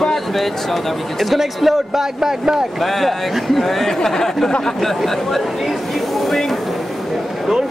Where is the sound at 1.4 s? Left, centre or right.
Centre.